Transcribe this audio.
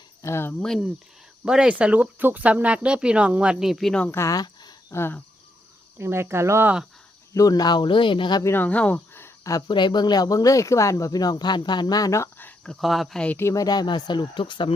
มื้อบ่ได้สรุปทุกสำนักเด้อพี่น้อง งวดนี้พี่น้องค่ะ จังใดก็รอลุ้นเอาเลยนะคะ พี่น้องเฮา ผู้ใดเบิ่งแล้วเบิ่งเลยคือบ้านบ่พี่น้อง ผ่านๆ มาเนาะ ก็ขออภัยที่ไม่ได้มาสรุปทุกสำ